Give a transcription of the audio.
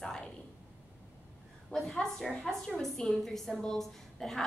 Society. With Hester, Hester was seen through symbols that have